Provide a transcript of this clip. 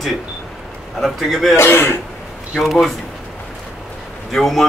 Anakutegemea wewe kiongozi, ndio.